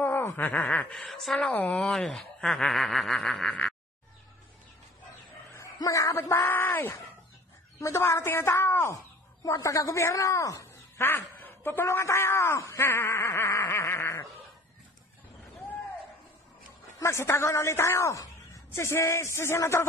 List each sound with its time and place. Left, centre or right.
0.0 s a sound: left
0.9 s speech: centre
1.5 s speech: left
2.0 s speech: centre
5.8 s speech: left
8.9 s speech: left
11.0 s speech: left
17.0 s speech: left